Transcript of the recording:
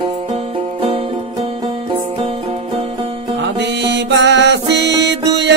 आदिवासी।